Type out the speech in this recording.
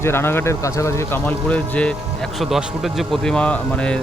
যে রানাঘাটের কাছাকাছি কামালপুরের যে 110 ফুটের যে প্রতিমা মানে